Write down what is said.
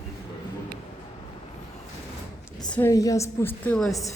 Це я спустилась.